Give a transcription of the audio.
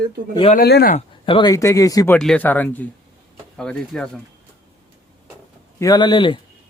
ये वाला ले ना. हे बघा, इथे एक एसी पडली आहे सरांची. बघा, दिसली असं. ये वाला ले ले.